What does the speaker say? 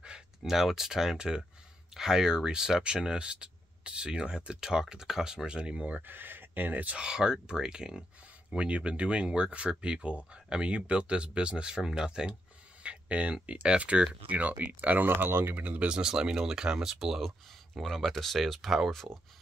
Now it's time to hire a receptionist so you don't have to talk to the customers anymore. And it's heartbreaking when you've been doing work for people. I mean, you built this business from nothing. And after, I don't know how long you've been in the business. Let me know in the comments below. What I'm about to say is powerful.